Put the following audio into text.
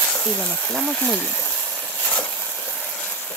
Y lo mezclamos muy bien.